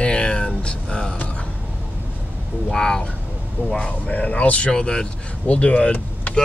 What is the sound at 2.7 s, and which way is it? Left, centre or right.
Speech, centre.